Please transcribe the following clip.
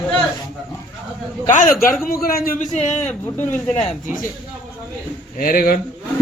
కాదు, గరుకు ముగ్గురు అని చూపించి బుడ్డుని పిలిచలే తీసి. Very good.